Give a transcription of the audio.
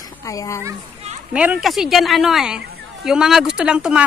Ayan. Meron kasi dyan ano eh, yung mga gusto lang tumama.